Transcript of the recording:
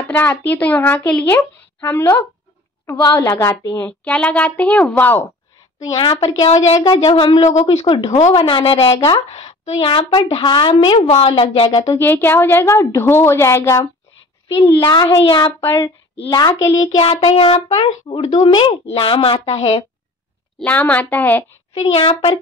मात्रा आती है तो यहाँ के लिए हम लोग वाव लगाते हैं। क्या लगाते हैं? वाव। तो यहाँ पर क्या हो जाएगा, जब हम लोगों को इसको ढो बनाना रहेगा तो यहाँ पर ढा में वाव लग जाएगा, तो ये क्या हो जाएगा? ढो हो जाएगा। फिर ला है यहाँ पर, ला के लिए क्या आता है यहाँ पर उर्दू में? लाम आता है, लाम आता है। फिर यहाँ पर।